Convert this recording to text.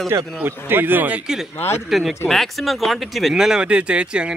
ഒറ്റ ഇത് മതി. ഒറ്റ ഞെക്ക്. മാക്സിമം ക്വാണ്ടിറ്റി വരും. ഇന്നലെ മറ്റേ ചേച്ചി അങ്ങനെ.